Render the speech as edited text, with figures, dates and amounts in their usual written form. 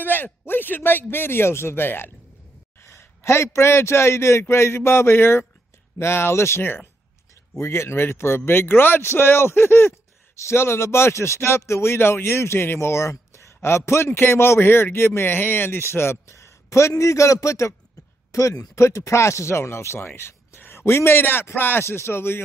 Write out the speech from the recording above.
That we should make videos of that. Hey friends, how you doing? Crazy Bubba here. Now listen here. We're getting ready for a big garage sale. Selling a bunch of stuff that we don't use anymore. Puddin' came over here to give me a hand. He said, Puddin', you gonna put the prices on those things. We made out prices so that, you